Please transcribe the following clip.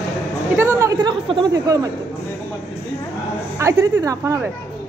এটা তো না, এটা প্রথমে থেকে করে মারতো। এটা না ফানারে।